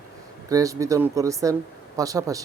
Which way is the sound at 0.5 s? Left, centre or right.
Centre.